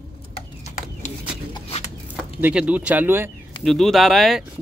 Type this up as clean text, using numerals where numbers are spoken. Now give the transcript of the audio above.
देखिए दूध चालू है, जो दूध आ रहा है।